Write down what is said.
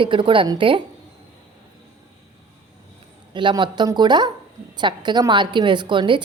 ఇక్కడ కూడా అంతే. ఇలా మొత్తం కూడా చక్కగా మార్కింగ్ వేసుకోండి.